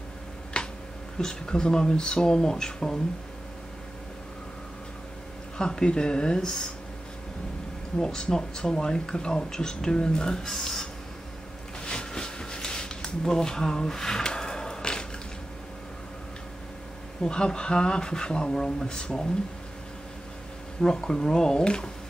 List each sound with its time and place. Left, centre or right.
0.5 s a sound: left
1.1 s speech: centre
5.6 s speech: centre
8.0 s speech: centre
11.8 s a sound: left
17.2 s speech: centre
20.8 s speech: centre